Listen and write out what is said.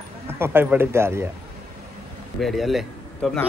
भाई बड़ी प्यारी है। भेड़िया ले तो अपना।